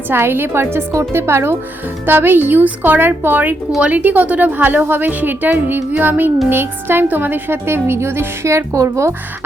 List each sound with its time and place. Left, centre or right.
0.1 s a woman's voice: right